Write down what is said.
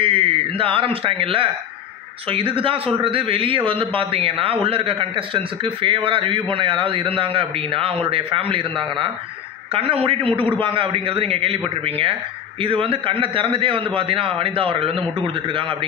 இந்த ஆரம்பிச்சிட்டாங்கல்ல. ஸோ இதுக்கு தான் சொல்கிறது, வெளியே வந்து பார்த்தீங்கன்னா உள்ளே இருக்க கண்டஸ்டன்ஸுக்கு ஃபேவராக ரிவ்யூ பண்ண யாராவது இருந்தாங்க அப்படின்னா, அவங்களுடைய ஃபேமிலி இருந்தாங்கன்னா கண்ணை மூடிட்டு முட்டு கொடுப்பாங்க அப்படிங்கிறது நீங்கள் கேள்விப்பட்டிருப்பீங்க. இது வந்து கண்ணை திறந்துட்டே வந்து பார்த்தீங்கன்னா வனிதா அவர்கள் வந்து முட்டு கொடுத்துட்ருக்காங்க.